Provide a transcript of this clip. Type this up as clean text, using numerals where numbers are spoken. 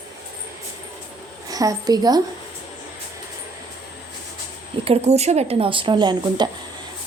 హ్యాపీగా ఇక్కడ కూర్చోబెట్టని అవసరం లే అనుకుంటా.